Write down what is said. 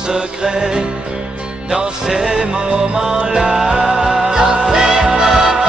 Secret dans ces moments-là.